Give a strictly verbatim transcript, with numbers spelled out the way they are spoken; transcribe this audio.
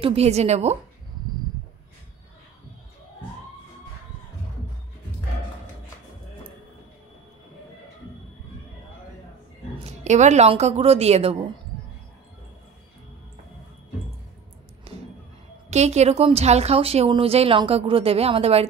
একটু ভেজে নেব। এবার লঙ্কা গুঁড়ো দিয়ে দেবো। কে কীরকম ঝাল খাও সে অনুযায়ী লঙ্কা গুঁড়ো দেবে। আমাদের বাড়িতে।